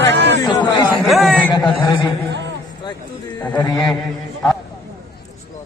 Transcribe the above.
तो कोई संकेत फेंका था धरेली। अगर ये।